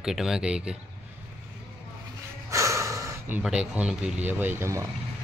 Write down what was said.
Market में गए के बड़े खून पी लिए भाई जमा।